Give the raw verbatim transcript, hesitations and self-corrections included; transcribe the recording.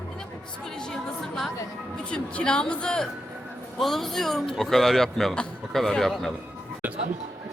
Yine bu psikolojiye hazırla. Bütün kiramızı, balımızı, yorumumuzu. O kadar yapmayalım. O kadar yapmayalım.